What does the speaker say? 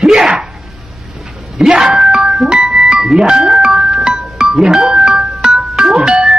Yeah! Yeah! Yeah! Yeah!